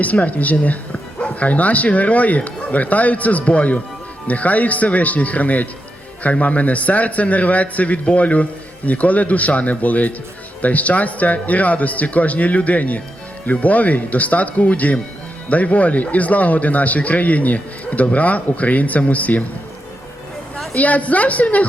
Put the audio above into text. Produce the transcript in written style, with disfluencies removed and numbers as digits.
Смерть віджени. Хай наші герої вертаються з бою, нехай їх Всевишній хранить, хай мамине серце не рветься від болю, ніколи душа не болить. Дай щастя і радості кожній людині, любові й достатку у дім, дай волі і злагоди нашій країні, і добра українцям усім. Я зовсім не